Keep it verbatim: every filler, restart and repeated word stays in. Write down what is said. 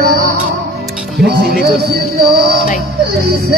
Kilig sili ko. Tay.